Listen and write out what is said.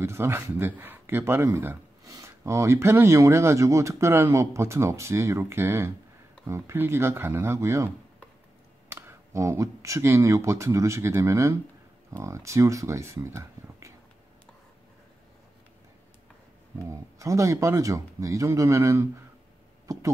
여기도 써놨는데 꽤 빠릅니다. 이 펜을 이용을 해가지고 특별한 뭐 버튼 없이 이렇게 필기가 가능하고요. 우측에 있는 이 버튼 누르시게 되면은 지울 수가 있습니다. 이렇게. 뭐 상당히 빠르죠. 네, 이 정도면은 속도.